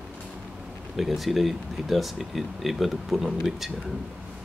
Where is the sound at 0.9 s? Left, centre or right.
Centre.